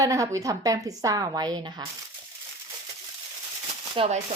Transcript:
นะคะปุ๋ยทำแป้งพิซซ่าไว้นะคะ ก็ไว้